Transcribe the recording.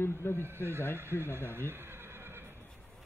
Novice Chase à Aintree l'an dernier.